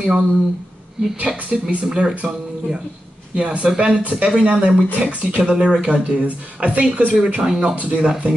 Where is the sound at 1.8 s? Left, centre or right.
Centre.